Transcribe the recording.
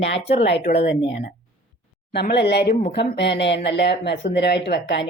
Natural ആയിട്ടുള്ളത് തന്നെയാണ്. നമ്മളെല്ലാവരും മുഖം നല്ല സുന്ദരമായിട്ട് വെക്കാനും.